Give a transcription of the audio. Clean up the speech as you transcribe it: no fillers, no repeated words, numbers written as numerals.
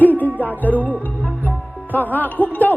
พี่จึงอยากจะรู้ ถ้าหากพวกเจ้า